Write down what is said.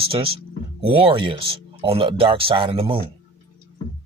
Warriors on the dark side of the moon.